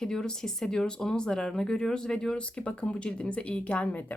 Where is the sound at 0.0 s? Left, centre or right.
Centre.